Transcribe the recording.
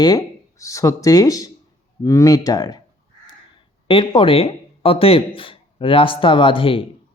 36 metre. এরপরে অতএব রাস্তা বাঁধে।